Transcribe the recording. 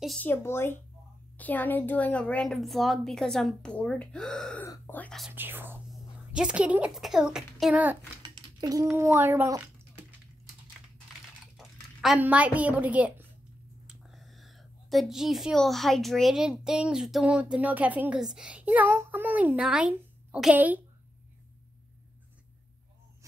It's your boy, Keanu, doing a random vlog because I'm bored. Oh, I got some G Fuel. Just kidding, it's Coke in a freaking water bottle. I might be able to get the G Fuel hydrated things, the one with the no caffeine, because, you know, I'm only 9, okay?